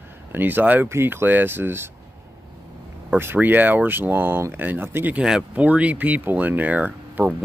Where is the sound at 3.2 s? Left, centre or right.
Right.